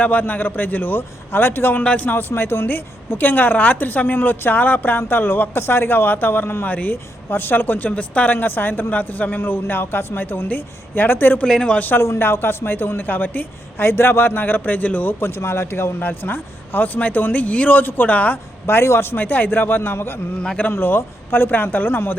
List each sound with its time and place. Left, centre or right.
0.0 s a man's voice: left
9.4 s speech: left
11.4 s a man's voice: centre
11.7 s a man's voice: left
11.9 s speech: left
13.1 s a man's voice: left
15.2 s a man's voice: left
18.6 s speech: left
19.1 s speech: left